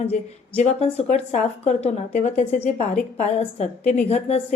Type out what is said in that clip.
म्हणजे जेव्हा आपण सुकट साफ करतो ना, तेव्हा त्याचे जे बारीक पाय असतात ते निघत नसतील.